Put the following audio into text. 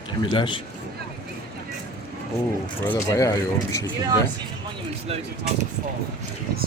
Gemiler. Oo, burada bayağı yoğun bir şekilde.